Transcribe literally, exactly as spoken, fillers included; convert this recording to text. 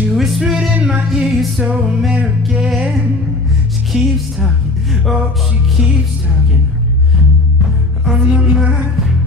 She whispered in my ear, you're so American. She keeps talking, oh, she keeps talking. On my mind.